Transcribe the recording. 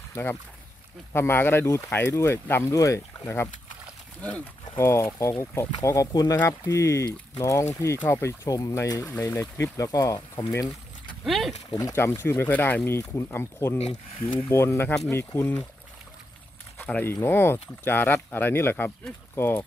นะครับ ถ้ามาก็ได้ดูไถด้วยดำด้วยนะครับ ก็ขอขอบคุณนะครับที่น้องที่เข้าไปชมในคลิปแล้วก็คอมเมนต์ ผมจำชื่อไม่ค่อยได้ มีคุณอัมพลอยู่อุบลนะครับ มีคุณ อะไรอีกเนาะจารัตอะไรนี่แหละครับ ก็